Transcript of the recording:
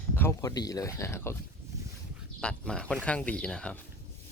เข้าพอดีเลยนะฮะเขา ตัดมาค่อนข้างดีนะครับ